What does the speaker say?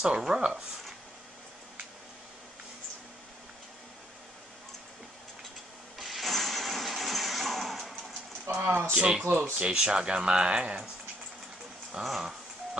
So rough. Ah, so close. Gay shotgun my ass. Ah.